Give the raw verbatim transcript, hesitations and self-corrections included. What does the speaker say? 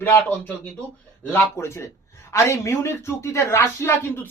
বিরাট অঞ্চল কিন্তু লাভ করেছিলেন। আর এই মিউনিক চুক্তিতে রাশিয়া কিন্তু